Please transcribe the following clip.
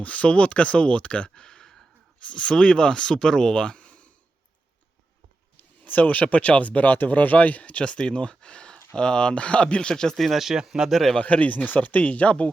Солодка-солодка. Слива суперова. Це лише почав збирати врожай частину, а більша частина ще на деревах. Різні сорти, і яблук.